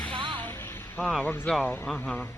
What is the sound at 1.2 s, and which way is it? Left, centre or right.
Speech, left.